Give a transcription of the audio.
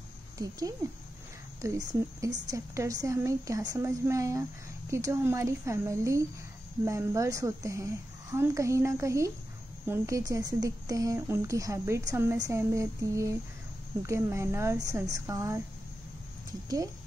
ठीक है, तो इस चैप्टर से हमें क्या समझ में आया कि जो हमारी फैमिली मेम्बर्स होते हैं, हम कहीं ना कहीं उनके जैसे दिखते हैं, उनकी हैबिट्स हमें सेम रहती है, उनके मैनर्स, संस्कार, ठीक है।